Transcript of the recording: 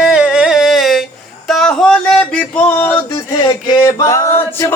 তাহলে বিপদ থেকে বাঁচব।